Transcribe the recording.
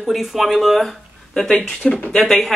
Liquidy formula that they